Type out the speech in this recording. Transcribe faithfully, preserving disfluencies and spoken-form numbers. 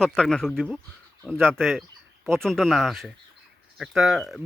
ছত্রাকনাশক দিব যাতে পচনটা না আসে। একটা।